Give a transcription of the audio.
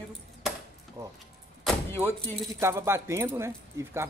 Ó. E outro que ainda ficava batendo, né? E ficava.